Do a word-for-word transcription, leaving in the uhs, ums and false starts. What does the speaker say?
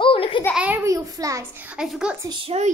Oh, look at the aerial flags. I forgot to show you.